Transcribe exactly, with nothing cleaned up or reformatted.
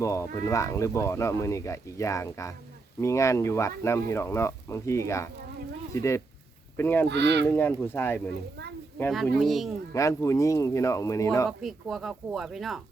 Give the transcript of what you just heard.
บ่เพิ่นว่างหรือบ่เนาะมื้อนี้ก็อีกอย่างก็มีงานอยู่วัดนํพี่น้องเนาะบางทีก็ สิได้เป็นงานผู้หญิงหรืองานผู้ชายมื้อนี้ งานผู้หญิงงานผู้หญิงพี่น้องมื้อนี้เนาะ ครัวบักพริกครัวข้าวคั่วพี่น้อง